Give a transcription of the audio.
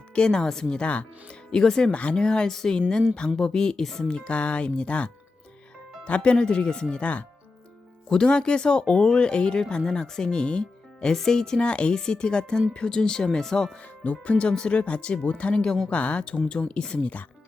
낮게 나왔습니다. 이것을 만회할 수 있는 방법이 있습니까? 입니다. 답변을 드리겠습니다. 고등학교에서 All A를 받는 학생이 SAT나 ACT 같은 표준 시험에서 높은 점수를 받지 못하는 경우가 종종 있습니다.